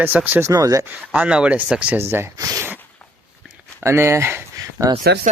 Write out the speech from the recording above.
Success ન જાય, આના વડે સક્સેસ જાય. અને સરસા.